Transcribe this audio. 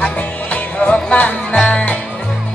I made up my mind.